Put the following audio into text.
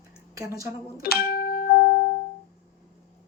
কেন জানো বন্ধুরা?